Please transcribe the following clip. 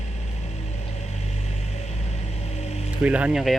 Eskwelahan niya kaya.